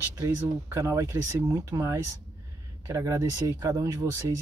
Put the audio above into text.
23 o canal vai crescer muito mais. Quero agradecer aí cada um de vocês.